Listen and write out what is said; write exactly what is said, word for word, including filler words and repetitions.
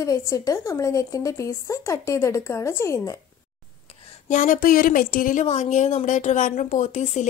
വെച്ചിട്ട് നമ്മൾ നെറ്റിന്റെ പീസ് കട്ട് ചെയ്തെടുക്കുകയാണ് ചെയ്യുന്നത്. ഞാനിപ്പോൾ ഈ ഒരു മെറ്റീരിയൽ വാങ്ങിയത് നമ്മുടെ ട്രിവാൻഡ്രം പോത്തീസിലെ.